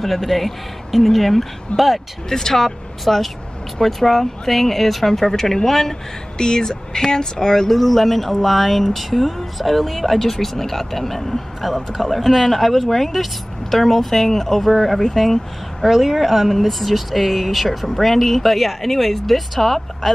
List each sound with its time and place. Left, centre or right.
0.0 s speech: centre
1.7 s speech: left
2.2 s speech: centre
6.3 s speech: left
7.7 s speech: centre
15.9 s speech: centre
17.8 s speech: centre